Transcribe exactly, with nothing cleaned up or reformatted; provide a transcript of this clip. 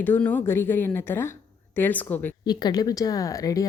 ಇದೂ ಗರಿ ಗರಿ ಅನ್ನೋ ಥರ ತೇಲ್ಸ್ಕೋಬೇಕು. ಈ ಕಡಲೆ ಬೀಜ ರೆಡಿ.